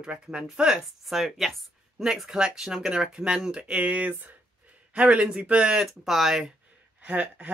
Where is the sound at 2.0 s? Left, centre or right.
Centre.